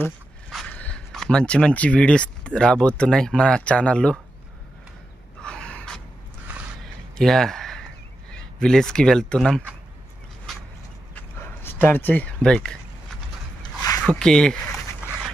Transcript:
మంచి మంచి వీడియోస్ రాబోతున్నాయి మన ఛానల్లో. ఇక విలేజ్కి వెళ్తున్నాం. స్టార్ట్ చేయి బైక్. ఓకే.